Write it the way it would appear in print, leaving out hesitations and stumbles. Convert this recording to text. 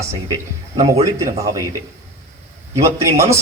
ಆಸೆ ಇದೆ, ನಮ್ಮ ಒಳಿತಿನ ಭಾವ ಇದೆ. ಇವತ್ತು ನಿಮ್ಮ ಮನಸ್ಸು.